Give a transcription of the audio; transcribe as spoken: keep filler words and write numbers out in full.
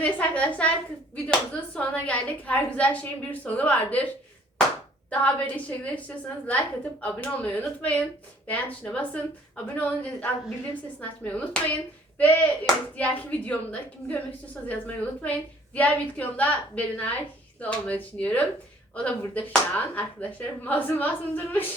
Neyse arkadaşlar, videomuzun sonuna geldik. Her güzel şeyin bir sonu vardır. Daha böyle içerikler istiyorsanız like atıp abone olmayı unutmayın. Beğen tuşuna basın. Abone olunca bildirim sesini açmayı unutmayın. Ve e, diğer videomda kim görmek istiyorsanız yazmayı unutmayın. Diğer videomda Belinay'la olmayı düşünüyorum. O da burada şu an. Arkadaşlar, masum masum durmuş.